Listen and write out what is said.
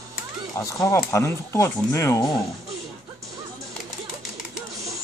아스카가 반응 속도가 좋네요.